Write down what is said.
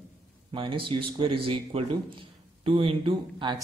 Minus u square is equal to 2 into